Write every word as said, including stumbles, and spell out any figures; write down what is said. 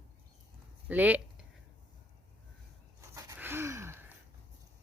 เละ